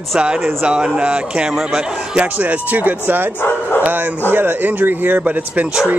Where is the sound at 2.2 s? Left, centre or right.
Right.